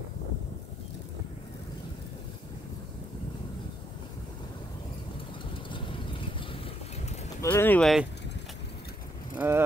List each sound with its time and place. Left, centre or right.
5.7 s vehicle: left
7.4 s speech: centre
9.4 s speech: centre